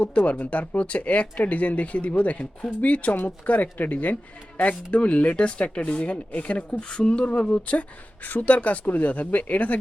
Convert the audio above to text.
করতে পারবেন। তারপর হচ্ছে একটা ডিজাইন দেখিয়ে দিব, দেখেন খুবই চমৎকার একটা ডিজাইন, একদমই লেটেস্ট একটা ডিজাইন। এখানে খুব সুন্দরভাবে হচ্ছে সুতার কাজ করে দেওয়া থাকবে। এটা থাকবে।